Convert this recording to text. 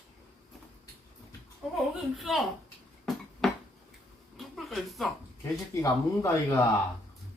아빠 여기 있어. 파프리카 있어. 개새끼가 안 먹는다 이가.